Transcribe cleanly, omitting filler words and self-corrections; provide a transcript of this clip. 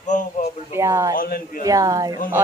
प्यार प्यार।